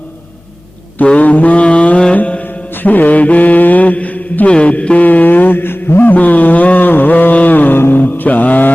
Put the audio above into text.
তোমায় ছেড়ে যেতে মন।